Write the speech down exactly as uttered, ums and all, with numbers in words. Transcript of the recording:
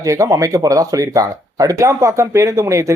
அருங்காட்சியகம் அமைக்க போறதா சொல்லியிருக்காங்க. அடுத்து கிளாம்பாக்கம் பேருந்து முனையத்திற்கு.